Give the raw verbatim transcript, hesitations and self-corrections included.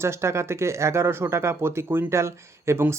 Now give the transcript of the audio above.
টাকা থেকে এগারোশো টাকা প্রতি কুইন্টাল এবং।